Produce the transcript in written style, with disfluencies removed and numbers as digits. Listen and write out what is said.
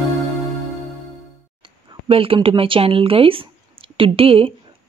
Welcome to my channel, guys. Today